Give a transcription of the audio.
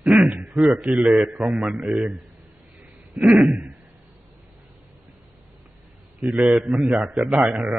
เพื่อกิเลสของมันเอง กิเลสมันอยากจะได้อะไร